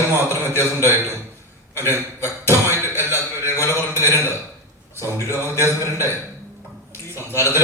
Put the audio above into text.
മാത്രം വ്യത്യാസം ഉണ്ടായിട്ടും മറ്റേ വ്യക്തമായിട്ട് എല്ലാത്തിലും ഒരേപോലെ പറഞ്ഞിട്ട് കാര്യമുണ്ടോ? സൗണ്ടിലും ആ വ്യത്യാസം വരണ്ടേ? സംസാരത്തിൽ.